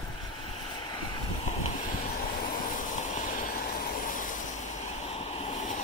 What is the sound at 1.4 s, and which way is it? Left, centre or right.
Vehicle, left.